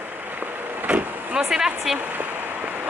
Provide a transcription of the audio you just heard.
Bon, c'est parti.